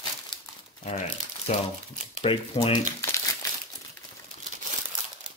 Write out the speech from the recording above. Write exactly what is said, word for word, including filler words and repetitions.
All right, so Breakpoint.